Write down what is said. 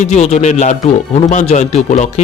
KG ওজনের লাড্ডুও হনুমান জয়ন্তী উপলক্ষে।